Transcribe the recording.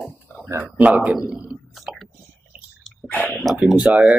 Nalkin. Nabi Musa.